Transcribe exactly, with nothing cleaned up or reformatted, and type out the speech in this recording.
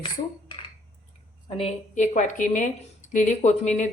અને એક વાટકી મેં લીલી કોથમીરને.